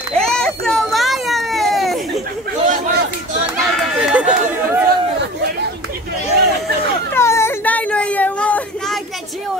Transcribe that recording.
¡Eso, váyame! Todo el nylon llevó. Ay, qué chivo.